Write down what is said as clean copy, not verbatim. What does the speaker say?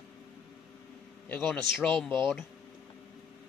You'll go into strobe mode.